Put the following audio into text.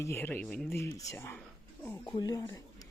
Гривень, дивіться. Окуляри.